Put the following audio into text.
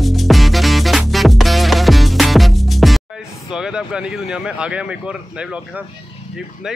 स्वागत है आपका अनी की दुनिया में। आ गए हम एक और नए ब्लॉग के साथ। एक नई।